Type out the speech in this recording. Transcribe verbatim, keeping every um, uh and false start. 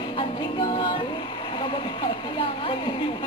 I think I wanna. Kaya nga eh.